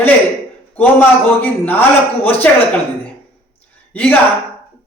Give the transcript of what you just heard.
ಹೇಳಿ ಕೋಮಾಗೆ ಹೋಗಿ 4 ವರ್ಷಗಳ ಕಳೆದಿದೆ. ಈಗ.